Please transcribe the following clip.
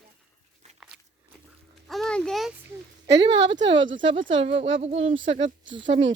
Ama des. Elimi ha bu tarafa tut, ha bu tarafa. Ha bu kolum sakat tutamayayım.